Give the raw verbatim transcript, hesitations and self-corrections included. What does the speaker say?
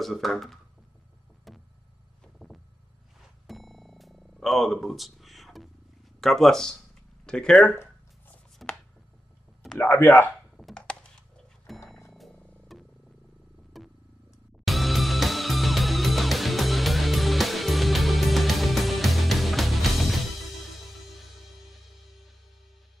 The fan. Oh, the boots. God bless. Take care. Love ya.